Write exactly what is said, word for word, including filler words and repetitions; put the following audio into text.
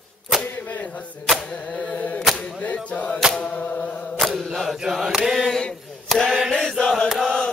किवें हसनैन ने चाया। अल्लाह जाने सैन ज़हरा।